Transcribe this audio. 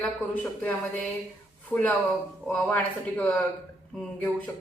करू शकतो. यामध्ये फुलं वाहण्यासाठी घेऊ शकतो.